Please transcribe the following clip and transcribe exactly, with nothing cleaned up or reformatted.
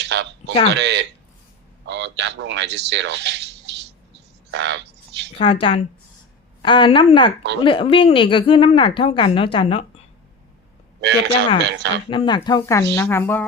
ครับ ผม ค่ะ ก็ได้เอาจับลงให้ซื่อๆหรอกครับ ค่ะอาจารย์ อ่า น้ำหนักเรือวิ่งนี่ก็คือน้ำหนักเท่ากันเนาะอาจารย์เนาะ แม่นครับ เทียบยาก แม่นครับ น้ำหนักเท่ากันนะคะบ่